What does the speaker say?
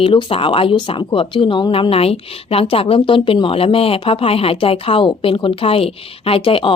ลูกสาวอายุ 3 ขวบชื่อน้องน้ำไนหลังจากเริ่มต้นเป็นหมอและแม่พระพายหายใจเข้าเป็นคนไข้ หายใจออก